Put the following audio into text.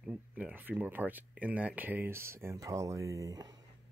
Yeah, a few more parts in that case, and probably